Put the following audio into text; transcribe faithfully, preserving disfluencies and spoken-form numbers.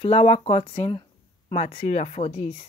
Flower cotton material for this.